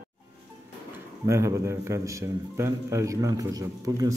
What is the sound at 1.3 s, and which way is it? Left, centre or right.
A man's voice, centre.